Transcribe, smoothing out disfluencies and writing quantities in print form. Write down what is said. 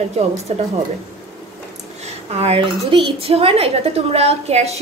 আর কি অবস্থাটা হবে। আর যদি ইচ্ছে হয় না, এটাতে তোমরা ক্যাশ।